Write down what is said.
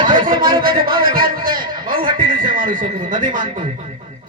છોકરું મારું બેટું બહુ હઠારું છે. બહુ હટીલું છે મારું છોકરું, નથી માનતું.